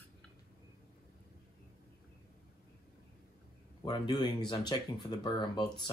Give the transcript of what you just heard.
What I'm doing is I'm checking for the burr on both sides.